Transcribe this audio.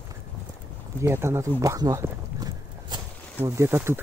Где-то она тут бахнула. Вот где-то тут.